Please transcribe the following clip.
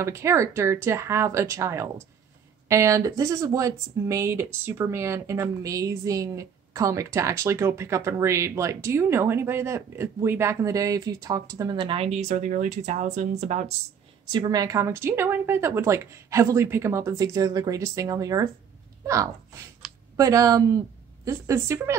Of a character to have a child. And this is what's made Superman an amazing comic to actually go pick up and read. Like, do you know anybody that way back in the day, if you talked to them in the 90s or the early 2000s about Superman comics, do you know anybody that would like heavily pick them up and think they're the greatest thing on the earth? No. But this Superman.